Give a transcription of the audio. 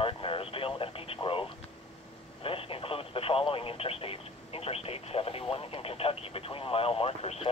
Gardnersville and Peach Grove. This includes the following interstates: Interstate 71 in Kentucky between mile markers